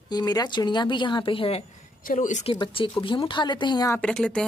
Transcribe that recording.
ये मेरा चिड़िया भी यहाँ पे है। चलो इसके बच्चे को भी हम उठा लेते हैं, यहाँ पे रख लेते हैं।